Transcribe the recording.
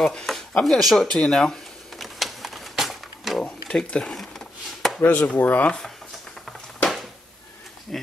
I'm going to show it to you now. We'll take the reservoir off.